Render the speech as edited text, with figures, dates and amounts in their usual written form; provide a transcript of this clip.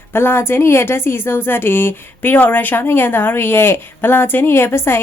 ဗလာကျင်းနေတဲ့ဓာတ်ဆီစုပ်စက်တွေပြီးတော့ရုရှားနိုင်ငံသားတွေရဲ့ဗလာကျင်းနေတဲ့ပိုက်ဆံ